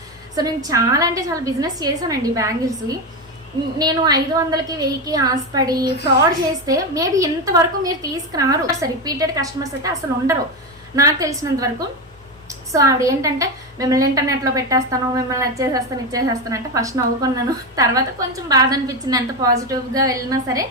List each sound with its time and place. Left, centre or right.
0.3 s a woman's voice: centre
3.8 s a woman's voice: centre